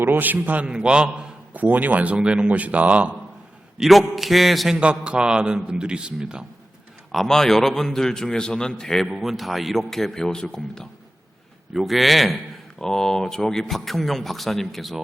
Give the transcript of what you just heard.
심판과 구원이 완성되는 것이다. 이렇게 생각하는 분들이 있습니다. 아마 여러분들 중에서는 대부분 다 이렇게 배웠을 겁니다. 요게 저기 박형용 박사님께서